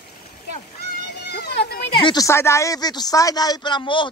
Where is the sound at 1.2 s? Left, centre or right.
Left.